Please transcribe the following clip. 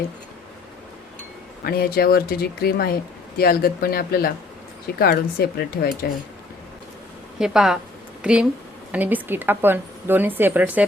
आणि याच्यावरची जी क्रीम आहे ती अलगदपणे आपल्याला ती काढून सेपरेट ठेवायची आहे. हे पहा, क्रीम आणि बिस्किट आपण दोन्ही सेपरेट.